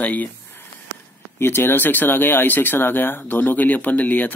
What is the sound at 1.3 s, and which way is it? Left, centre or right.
Speech, left.